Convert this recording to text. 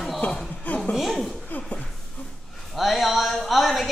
もう見えんぞ。はい、青山行け。